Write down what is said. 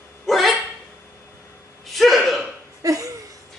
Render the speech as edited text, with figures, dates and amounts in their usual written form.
What? Shut up.